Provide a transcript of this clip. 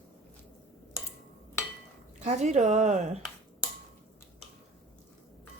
가지를.